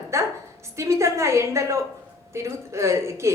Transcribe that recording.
స్థిమితంగా ఎండలో.